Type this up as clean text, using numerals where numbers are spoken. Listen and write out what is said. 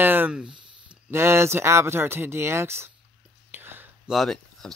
There's Avatar 10DX. Love it.